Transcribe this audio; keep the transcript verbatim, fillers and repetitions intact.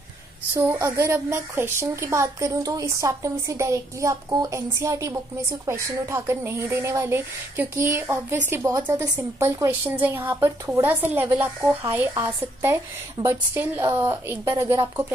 सो, अगर अब मैं क्वेश्चन की बात करूं तो इस चैप्टर में से डायरेक्टली आपको N C E R T book में से क्वेश्चन उठाकर नहीं देने वाले, क्योंकि ऑब्वियसली बहुत ज़्यादा सिंपल क्वेश्चंस हैं। यहाँ पर थोड़ा सा लेवल आपको हाई आ सकता है, बट स्टिल एक बार अगर आपको।